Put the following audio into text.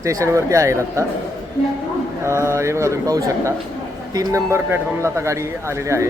स्टेशनवरती आहेत आत्ता. हे बघा, तुम्ही पाहू शकता, 3 नंबर प्लॅटफॉर्मला आता गाडी आलेली आहे.